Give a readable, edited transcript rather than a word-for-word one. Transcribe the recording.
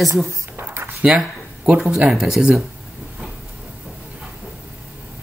Dương nhá, cos góc A thầy sẽ dương.